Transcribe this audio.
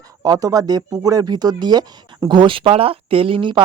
অথবা দেবপুকুরের ভিতর দিয়ে ঘোষপাড়া, তেলিনি।